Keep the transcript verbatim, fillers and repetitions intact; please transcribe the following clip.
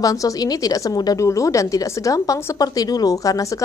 Bansos ini tidak semudah dulu dan tidak segampang seperti dulu karena sekarang.